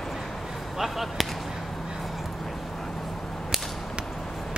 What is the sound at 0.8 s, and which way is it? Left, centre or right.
Basketball bounce, centre.